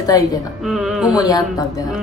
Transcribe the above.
たいみたいな、ももに会ったみたいな。